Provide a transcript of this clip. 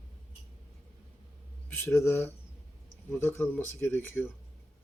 Bir süre daha burada kalması gerekiyor.